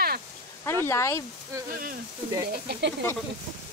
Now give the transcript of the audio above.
Ano live? Hindi.